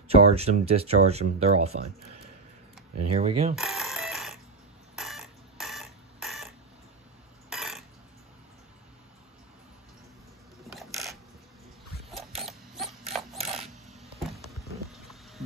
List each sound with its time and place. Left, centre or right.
0.1 s speech: centre
3.1 s speech: centre
3.5 s alarm clock: centre
4.9 s a sound: centre
10.8 s mechanisms: centre
12.4 s a sound: centre